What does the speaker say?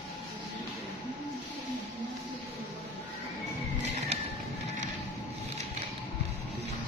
(no speech)